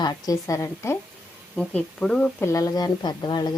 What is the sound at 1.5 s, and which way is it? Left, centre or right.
Speech, centre.